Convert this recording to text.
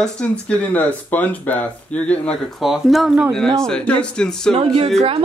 Justin's getting a sponge bath. You're getting like a cloth bath. No, no, no. And then I say, Justin's so cute. No, your grandma.